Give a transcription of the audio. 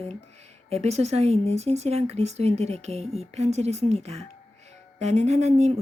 에베소서에 있는 신실한 그리스도인들에게 이 편지를 씁니다. 나는 하나님.